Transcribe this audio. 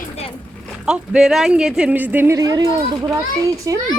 Ah, Beren getirmiş. Demir yarı yolda bıraktığı için.